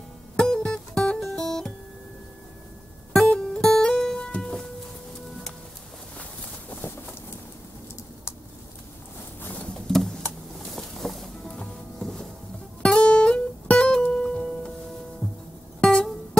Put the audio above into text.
(no speech)